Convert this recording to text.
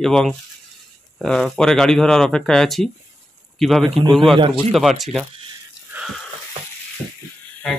এবং পরে গাড়ি ধরার অপেক্ষায় আছি। কিভাবে কি করবো এখন বুঝতে পারছি না।